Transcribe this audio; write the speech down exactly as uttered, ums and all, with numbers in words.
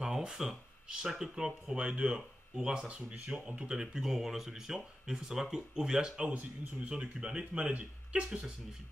Pas enfin. Chaque cloud provider aura sa solution, en tout cas les plus grands auront leur solution, mais il faut savoir que O V H a aussi une solution de Kubernetes managée. Qu'est-ce que ça signifie?